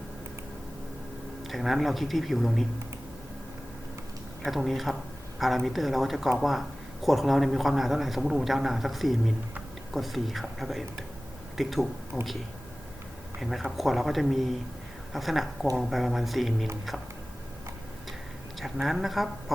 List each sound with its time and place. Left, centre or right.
1.5 s a man's voice: centre
4.4 s a man's voice: centre
13.4 s a man's voice: centre
18.6 s a man's voice: centre